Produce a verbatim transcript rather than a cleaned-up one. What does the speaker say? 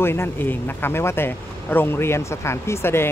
ด้วยนั่นเองนะคะ ไม่ว่าแต่โรงเรียนสถานที่แสดง